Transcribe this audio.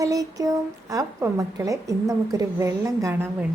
അലൈക്കും. അപ്പം മക്കളെ, ഇന്ന് നമുക്കൊരു വെള്ളം കാണാൻ വേണ്ടി.